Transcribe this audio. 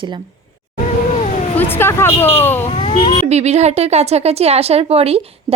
ফুচকা খাবো। বিবিরহাটের কাছাকাছি আসার পরই।